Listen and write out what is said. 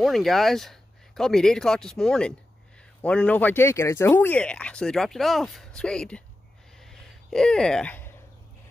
Morning, guys. Called me at 8 o'clock this morning. Wanted to know if I'd take it. I said, oh yeah. So they dropped it off. Sweet. Yeah.